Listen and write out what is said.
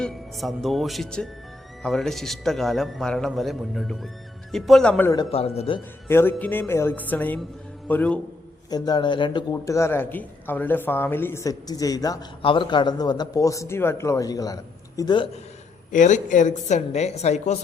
സന്തോഷിച്ച് അവരുടെ ശിഷ്ടകാലം മരണം വരെ മുന്നോട്ട് പോയി. ഇപ്പോൾ നമ്മളിവിടെ പറഞ്ഞത് എറിക്കിനെയും എറിക്സണെയും ഒരു രണ്ട് കൂട്ടുകാരാക്കി അവരുടെ ഫാമിലി സെറ്റ് ചെയ്ത അവർ കടന്നു വന്ന പോസിറ്റീവായിട്ടുള്ള വഴികളാണ്. ഇത് എറിക് എറിക്സന്റെ സൈക്കോ.